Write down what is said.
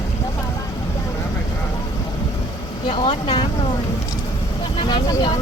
เฮียออสน้ำหน่อย น้ำให้เฮีย